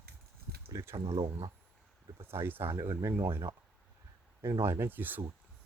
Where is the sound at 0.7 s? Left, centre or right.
Right.